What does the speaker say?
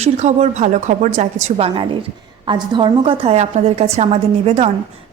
খুশির খবর, ভালো খবর, যা কিছু বাঙালির। আজ ধর্মকথায় আপনাদের কাছে আমাদের নিবেদন।